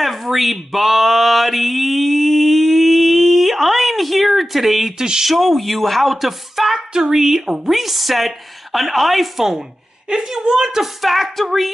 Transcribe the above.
Everybody, I'm here today to show you how to factory reset an iPhone. If you want to factory